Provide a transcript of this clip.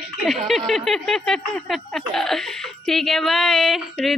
ठीक है, बाय।